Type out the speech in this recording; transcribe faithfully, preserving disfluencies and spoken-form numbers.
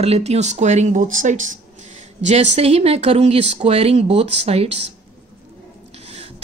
लेती हूँ squaring both sides. जैसे ही मैं करूंगी squaring both sides.